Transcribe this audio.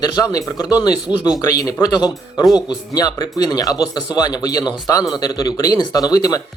Державної прикордонної служби України протягом року з дня припинення або скасування воєнного стану на території України становитиме